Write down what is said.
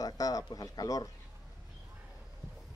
Adaptada pues al calor.